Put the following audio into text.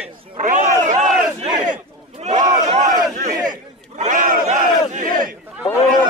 Продажні! Продажні! Продажні!